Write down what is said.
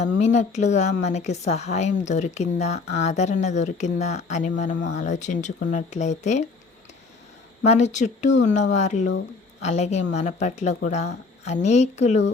నమ్మినట్లుగా మనకి సహాయం దొరికిందా, ఆదరణ దొరికిందా అని మనము ఆలోచించుకున్నట్లయితే, మన చుట్టూ ఉన్నవారిలో అలాగే మన పట్ల కూడా అనేకులు.